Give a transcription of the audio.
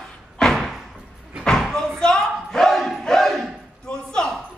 Donsa! Hey, hey! Donsa!